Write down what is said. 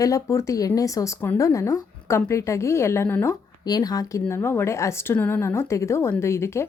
ಎಲ್ಲ ಪೂರ್ತಿ ಎಣ್ಣೆ ಸೋಸ್ಕೊಂಡು ನಾನು ಕಂಪ್ಲೀಟಾಗಿ ಎಲ್ಲನೂ ಏನು ಹಾಕಿದ್ನಲ್ವ ವಡೆ ಅಷ್ಟೂ ನಾನು ತೆಗೆದು ಒಂದು ಇದಕ್ಕೆ.